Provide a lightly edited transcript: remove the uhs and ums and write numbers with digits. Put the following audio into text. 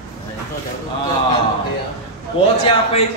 啊，国家非。